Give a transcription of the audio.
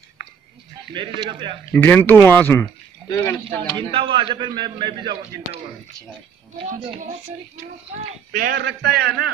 मेरी जगह पे आ। गिनतू वहां सुन। गिनता हुआ आजा, फिर मैं भी जाऊंगा गिनता हुआ। पैर रखता है ना।